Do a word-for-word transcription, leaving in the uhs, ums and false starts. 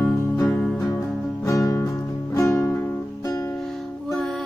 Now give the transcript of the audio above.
(no speech)